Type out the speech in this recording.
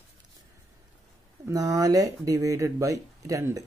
4 divided by 2.